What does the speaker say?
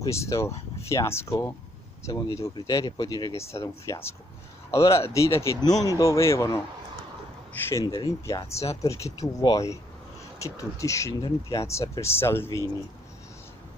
Questo fiasco, secondo i tuoi criteri, puoi dire che è stato un fiasco. Allora dire che non dovevano scendere in piazza perché tu vuoi che tutti scendano in piazza per Salvini.